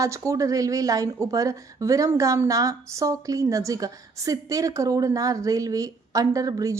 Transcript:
Rajkot railway line ઉપર વિરમગામના સોકલી નજીક 70 કરોડના રેલવે અંડરબ્રિજ.